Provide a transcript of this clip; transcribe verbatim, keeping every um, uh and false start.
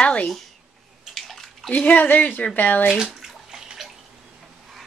Belly. Yeah, there's your belly.